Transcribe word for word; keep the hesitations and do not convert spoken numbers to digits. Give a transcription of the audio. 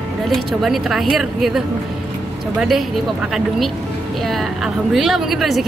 Udah deh, coba nih terakhir gitu. Coba deh di Pop Academy. Ya alhamdulillah mungkin rezeki.